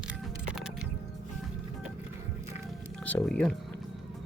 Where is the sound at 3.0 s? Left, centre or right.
Centre.